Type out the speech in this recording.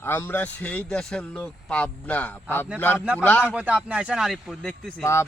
আমরা সেই দেশের লোক, পাবনা, পাবনার আপনি পাবনা পোলা। পাবনা বলতে আপনি আইছেন আরিফপুর দেখতেছি।